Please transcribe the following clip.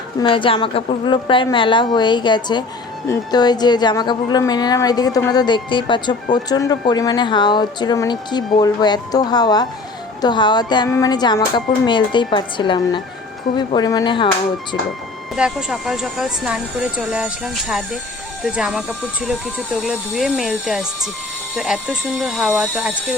জামা কাপড়গুলো প্রায় মেলা হয়েই গেছে। তো এই যে জামা কাপড়গুলো মেলে নিলাম। এদিকে তোমরা তো দেখতেই পাচ্ছ প্রচণ্ড পরিমাণে হাওয়া হচ্ছিলো, মানে কি বলবো এত হাওয়া। তো হাওয়াতে আমি মানে জামা কাপড় মেলতেই পারছিলাম না, খুবই পরিমাণে হাওয়া হচ্ছিলো। দেখো সকাল সকাল স্নান করে চলে আসলাম ছাদে। তো জামা কাপড় ছিল কিছু, তো ওগুলো ধুয়ে মেলতে আসছি। তো এত সুন্দর হাওয়া, তো আজকের।